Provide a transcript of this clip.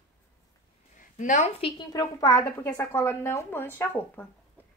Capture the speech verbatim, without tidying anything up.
Não fiquem preocupada, porque essa cola não mancha a roupa.